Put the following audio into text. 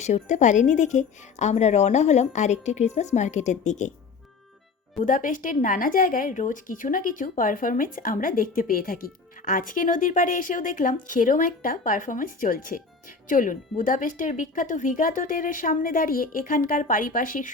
উঠতে পারেনি দেখে আমরা রওনা হলাম আরেকটি ক্রিসমাস মার্কেটের দিকে। বুদাপেস্টের নানা জায়গায় রোজ কিছু না কিছু পারফরমেন্স আমরা দেখতে পেয়ে থাকি। আজকে নদীর পাড়ে এসেও দেখলাম সেরম একটা পারফরমেন্স চলছে। চলুন বুদাপেস্টের বিখ্যাত ভিগাতো টেরের সামনে দাঁড়িয়ে এখানকার পারিপার্শ্বিক।